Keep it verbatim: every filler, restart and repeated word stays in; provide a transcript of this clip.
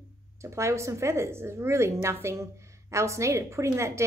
to play with some feathers. There's really nothing else needed. Putting that down.